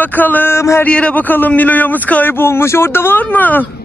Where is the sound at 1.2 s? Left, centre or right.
Left.